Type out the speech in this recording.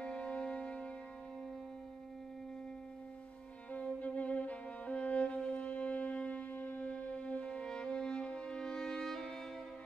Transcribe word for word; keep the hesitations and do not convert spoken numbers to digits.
(no speech)